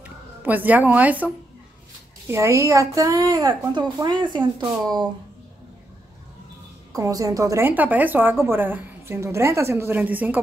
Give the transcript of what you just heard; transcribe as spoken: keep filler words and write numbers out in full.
Pues ya con eso. Y ahí gasté, ¿cuánto fue? Ciento, como ciento treinta pesos, algo por ahí. ciento treinta, ciento treinta y cinco.